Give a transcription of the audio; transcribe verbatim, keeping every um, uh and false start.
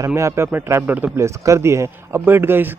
हमने यहाँ पे अपने ट्रैप डोर तो प्लेस कर दिए हैं। अब वेट गाइस।